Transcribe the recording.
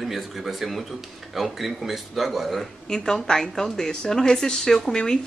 Sobremesa, porque vai ser muito... É um crime comer isso tudo agora, né? Então tá, então deixa. Eu não resisti, eu comi um